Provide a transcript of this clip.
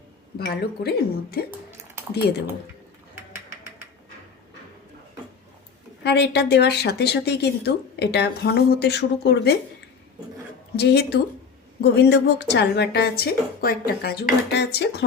ভালো করে এর মধ্যে দিয়ে দেব। আর এটা দেওয়ার সাথে সাথেই কিন্তু এটা ঘন হতে শুরু করবে। যেহেতু গোবিন্দভোগ চাল বাটা আছে, কয়েকটা কাজু বাটা আছে, ঘন।